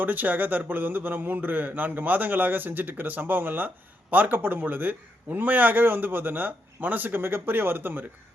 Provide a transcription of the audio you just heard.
தொடர்ச்சியாக தற்பொழுது வந்து 3-4 மாதங்களாக செஞ்சுட்டு இருக்கிற சம்பவங்கள்லாம் பார்க்கப்படும் பொழுது உண்மையாகவே வந்து பார்த்தீங்கன்னா மனசுக்கு மிகப்பெரிய வருத்தம் இருக்கு.